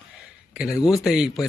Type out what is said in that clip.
Que les guste y pues.